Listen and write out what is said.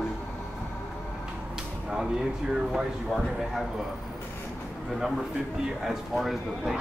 Now on the interior wise, you are going to have the number 50 as far as the plate.